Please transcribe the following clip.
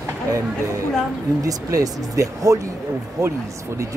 And in this place is the holy of holies for the Jews.